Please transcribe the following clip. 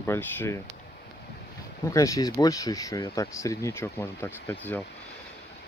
Большие. Ну, конечно, есть больше еще. Я так среднячок, можно так сказать, взял.